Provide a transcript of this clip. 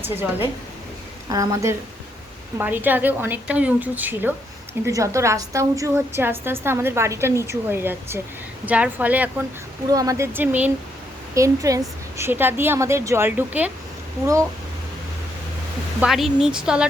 জলে। আর আমাদের বাড়িটা আগে অনেকটাই উঁচু ছিল, কিন্তু যত রাস্তা উঁচু হচ্ছে আস্তে আস্তে আমাদের বাড়িটা নিচু হয়ে যাচ্ছে, যার ফলে এখন পুরো আমাদের যে মেন এন্ট্রেন্স সেটা দিয়ে আমাদের জল ঢুকে পুরো বাড়ির নিচতলা।